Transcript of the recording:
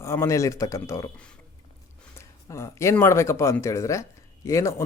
ಆ ಮನೆಯಲ್ಲಿರ್ತಕ್ಕಂಥವ್ರು ಏನು ಮಾಡಬೇಕಪ್ಪ ಅಂತೇಳಿದರೆ, ಏನು.